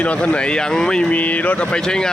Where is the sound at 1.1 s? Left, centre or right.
Left.